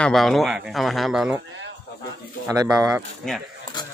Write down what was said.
อ้าวเบานุเอามาหาเบานุ อะไรเบาครับ เนี่ย